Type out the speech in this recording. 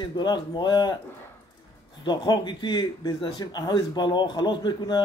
درخت مایه صدقه گیتی בעזרת השם از بلا خلاص می‌کنه.